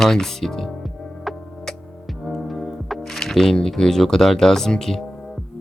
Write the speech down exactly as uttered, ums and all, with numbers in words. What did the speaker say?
Hangisiydi? Beyin yıkayıcı o kadar lazım ki.